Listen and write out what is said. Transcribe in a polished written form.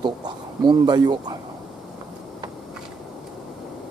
と問題を。